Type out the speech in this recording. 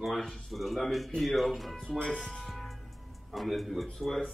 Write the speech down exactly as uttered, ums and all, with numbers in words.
Garnish this with a lemon peel, a twist. I'm gonna do a twist.